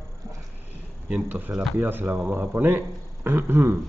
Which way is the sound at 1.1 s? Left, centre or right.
Right.